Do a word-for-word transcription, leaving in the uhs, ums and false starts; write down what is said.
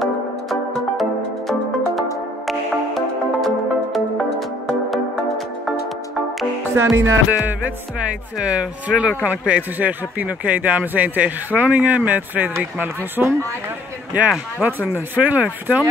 We staan hier naar de wedstrijd, uh, thriller kan ik beter zeggen, Pinoké dames één tegen Groningen met Frederik Malefaçon. Ja, wat een thriller. Vertel.